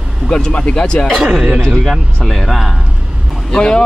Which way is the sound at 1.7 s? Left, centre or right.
Centre.